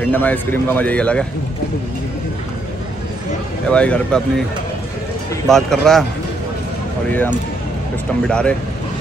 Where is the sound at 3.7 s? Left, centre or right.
Centre.